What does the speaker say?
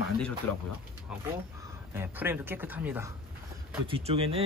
안 되셨더라고요. 하고 네, 프레임도 깨끗합니다. 그 뒤쪽에는.